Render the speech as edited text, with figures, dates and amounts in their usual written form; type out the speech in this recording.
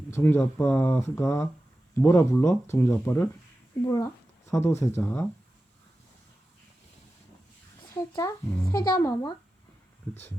정조 아빠가 뭐라 불러? 정조 아빠를? 몰라. 사도세자. 세자? 세자 마마? 그치.